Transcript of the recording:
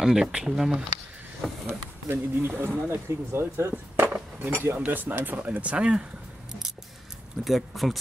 An der Klammer. Aber wenn ihr die nicht auseinanderkriegen solltet, nehmt ihr am besten einfach eine Zange. Mit der funktioniert.